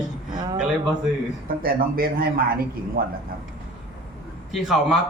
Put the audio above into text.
ก็เลยบ่ซื้อ ตั้งแต่น้องเบสให้มานี่กี่งวดแล้วครับ ที่เขามา